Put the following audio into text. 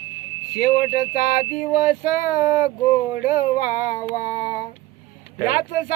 शेवटचा दिवस गोड व्हावा याच.